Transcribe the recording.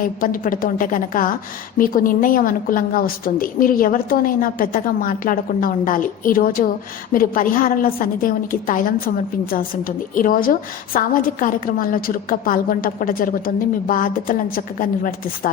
ఇబ్బంది పెడుతూ ఉంటే కనుక మీకు నిర్ణయం అనుకూలంగా వస్తుంది. మీరు ఎవరితోనైనా పెద్దగా మాట్లాడకుండా ఉండాలి. ఈరోజు మీరు పరిహారంలో శనిదేవునికి తైలం సమర్పించాల్సి ఉంటుంది. ఈరోజు సామాజిక కార్యక్రమాల్లో చురుగ్గా పాల్గొనడం కూడా జరుగుతుంది. మీ బాధ్యతలను చక్కగా నిర్వర్తిస్తారు.